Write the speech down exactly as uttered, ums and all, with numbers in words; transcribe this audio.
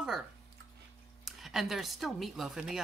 Over. And there's still meatloaf in the